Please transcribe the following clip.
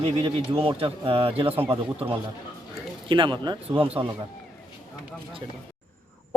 আমি বিজেপি যুব মোর্চার জেলা সম্পাদক, উত্তর মালদা। কি নাম আপনার? শুভম স্বর্ণকার। ছেড়ে দাও।